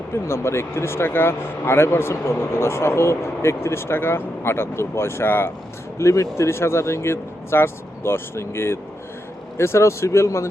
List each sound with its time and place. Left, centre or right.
0.1 s speech: left
6.0 s speech: left